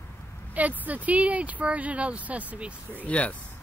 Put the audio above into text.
It's the teenage version of Sesame Street. Yes.